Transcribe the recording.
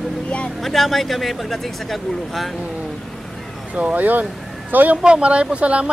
Madamay kami pagdating sa kaguluhan. So, ayun. So, yun po. Marami po salamat.